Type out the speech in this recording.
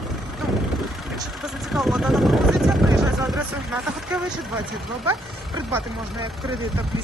Тому, якщо тебе зацікавила дана пропозиція, приїжджай за адресою Гната Хоткевича, 22Б. Придбати можна як в кредит, так і